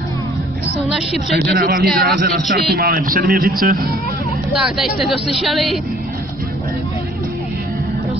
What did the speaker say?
Jsou naši Takže na hlavní dráze na startu máme Předměřice. Tak, tady jste to slyšeli.